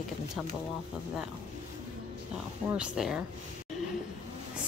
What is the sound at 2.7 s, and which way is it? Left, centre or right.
Speech, centre.